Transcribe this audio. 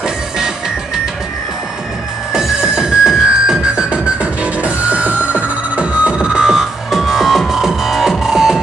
(no speech)